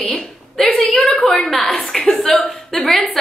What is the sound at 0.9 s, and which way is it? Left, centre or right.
Speech, centre.